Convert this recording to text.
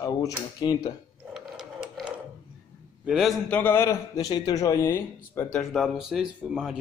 A última, quinta. Beleza? Então, galera, deixa aí teu joinha aí. Espero ter ajudado vocês. Foi uma dica.